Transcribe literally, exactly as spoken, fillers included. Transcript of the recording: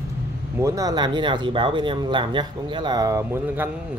Muốn làm như nào thì báo bên em làm nhá, có nghĩa là muốn gắn.